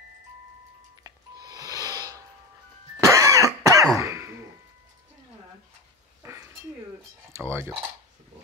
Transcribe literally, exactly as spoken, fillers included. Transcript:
Yeah, that's cute. I like it.